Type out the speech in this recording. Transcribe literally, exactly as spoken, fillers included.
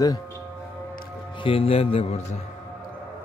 Şeyler de burada.